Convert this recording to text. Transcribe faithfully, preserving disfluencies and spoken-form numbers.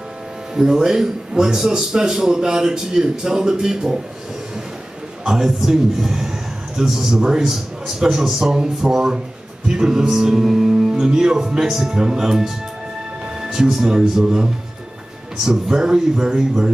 Really? What's Yeah. so special about it to you? Tell the people. I think this is a very special song for people lives in the near of Mexican and Tucson, Arizona. It's a very, very, very